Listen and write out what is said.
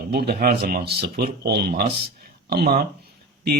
Burada her zaman 0 olmaz. Ama